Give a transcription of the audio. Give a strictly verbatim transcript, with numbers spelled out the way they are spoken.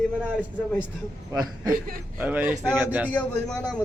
Hindi man naalis na sa pwesto. Bye bye, ingat dyan. Ay, bibigyan ko boss, mga namo.